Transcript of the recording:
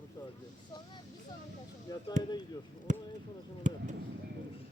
Sadece. Sonra bir sonraki aşama. Yatayda gidiyorsun. Onu en son aşamada yapacağız.